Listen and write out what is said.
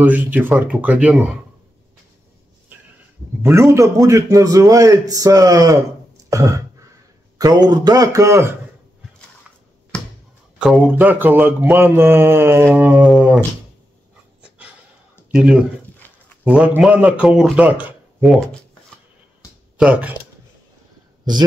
Подождите, фартук одену. Блюдо будет называется каурдака лагмана или лагмана каурдак. О, так.